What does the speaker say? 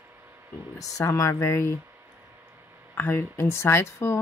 Some are very insightful.